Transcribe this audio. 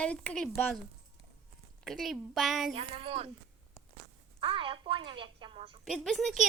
Відкрий базу. Відкрий базу. Я не можу. А, я поняв, як я можу. Підписники.